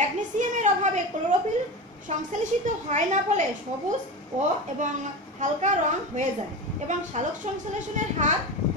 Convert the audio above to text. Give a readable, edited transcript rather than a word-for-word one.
ম্যাগনেসিয়ামের অভাবে ক্লোরোফিল সংশ্লেষিত হয় না বলে সবুজ এবং হালকা রং হয়ে যায় এবং সালোক সংশ্লেষণের হার।